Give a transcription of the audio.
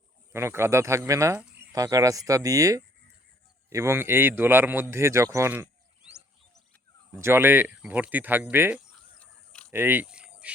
কোনো কাদা থাকবে না, ফাঁকা রাস্তা দিয়ে। এবং এই দোলার মধ্যে যখন জলে ভর্তি থাকবে এই।